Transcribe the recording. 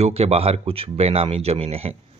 के बाहर कुछ बेनामी जमीनें हैं।